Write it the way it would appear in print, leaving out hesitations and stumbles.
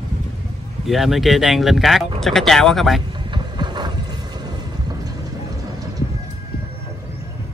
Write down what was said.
Giờ anh bên kia đang lên cá, chắc cá cha quá các bạn.